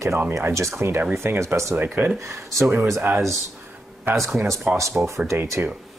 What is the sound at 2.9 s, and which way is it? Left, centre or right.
Speech, right.